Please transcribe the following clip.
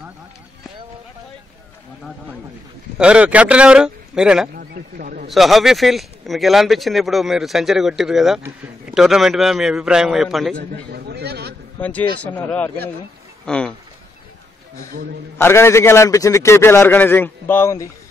ఎవరు కెప్టెన్? ఎవరు? మీరేనా? So how you feel, మీకు ఎలా అనిపించింది ఇప్పుడు మీరు సెంచరీ కొట్టిర్రు కదా ఈ టోర్నమెంట్ మీద మీ అభిప్రాయం చెప్పండి. మంచిగా చేస్తున్నారు ఆర్గనైజింగ్. ఆర్గనైజింగ్ ఎలా అనిపించింది? కేపీఎల్ ఆర్గనైజింగ్ బాగుంది.